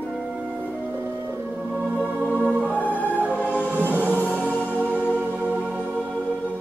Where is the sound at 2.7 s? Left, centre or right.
Left.